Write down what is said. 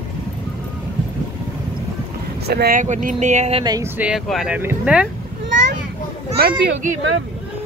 शनाया को नींद नहीं आ रहा, नहीं श्रेया को आ रहा नींद ना। मम भी होगी मम।